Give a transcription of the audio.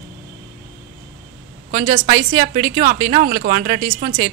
கொஞ்சம் ஸ்பைஸியாக பிடிக்கும் அப்படின்னா உங்களுக்கு 1.5 டீஸ்பூன் சேர்த்து.